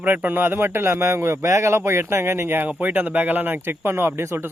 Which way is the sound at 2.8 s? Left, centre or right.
Right.